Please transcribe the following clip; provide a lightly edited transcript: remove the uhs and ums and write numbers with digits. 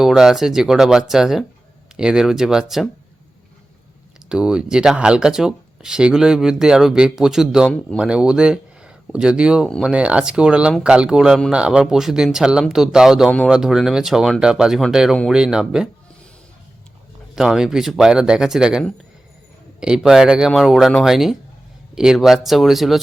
ওরা আছে, যে কটা বাচ্চা আছে এদের যে বাচ্চা, তো যেটা হালকা চোখ সেগুলোর বিরুদ্ধে আরও প্রচুর দম। মানে ওদের যদিও মানে আজকে ওড়ালাম, কালকে ওড়ালাম না, আবার পরশু দিন ছাড়লাম, তো তাও দম ওরা ধরে নেবে, 6 ঘন্টা 5 ঘন্টা এরকম উড়েই নামবে। তো আমি কিছু পায়রা দেখাচ্ছি, দেখেন এই পায়রাটাকে আমার ওড়ানো হয়নি, এর বাচ্চা উড়েছিল।